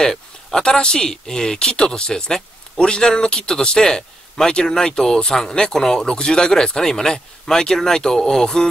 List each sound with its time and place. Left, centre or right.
0.0 s speech: centre